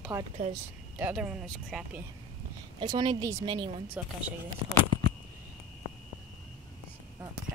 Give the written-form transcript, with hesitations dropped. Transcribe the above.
Pod because the other one was crappy. It's one of these mini ones. Look, I'll show you guys. Oh, crap.